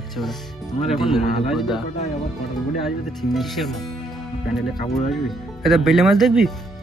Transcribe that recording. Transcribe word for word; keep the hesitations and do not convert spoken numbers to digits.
আমার এখন মাল আসবে কটা, আবার কটার উপরে আসবে তো ঠিক নেই। কিসের মাল? প্যান্ডেলে কাপড় আসবে। এটা বেলে মাছ দেখবি?